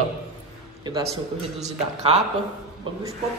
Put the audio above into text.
Pedacinho que eu reduzi da capa. O bagulho ficou